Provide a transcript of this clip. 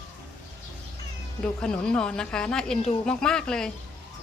ดูขนุนนอนนะคะ น่าเอ็นดูมากๆเลย